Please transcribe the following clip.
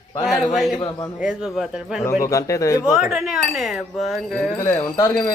పండు, ఇంటికి పోదాం, పండు. ఏసు పోతాడు పండు. ఇంకో గంట అయితే వెళ్ళిపోతాడు. బోర్డు. ఎందుకులే, ఉంటారు.